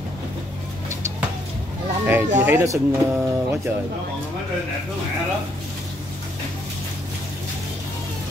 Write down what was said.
Chị thấy nó sưng quá trời.